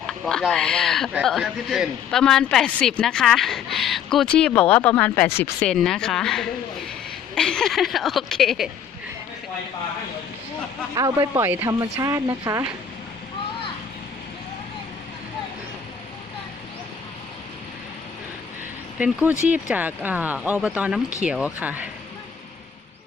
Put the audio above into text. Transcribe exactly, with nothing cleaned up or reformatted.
ความยาวประมาณแปดสิบเซน ประมาณ แปดสิบ นะคะ กู้ชีพบอกว่าประมาณ แปดสิบ เซนนะคะ โอเค เอาไปปล่อยธรรมชาตินะคะ เป็นกู้ชีพจากอาอบตน้ำเขียวค่ะ